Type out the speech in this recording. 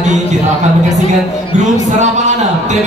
Kita akan menyaksikan grup Serapanana.